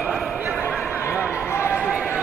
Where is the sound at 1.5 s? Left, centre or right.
Left.